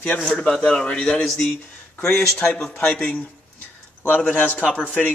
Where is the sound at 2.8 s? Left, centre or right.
Left.